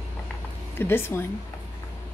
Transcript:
Look at this one.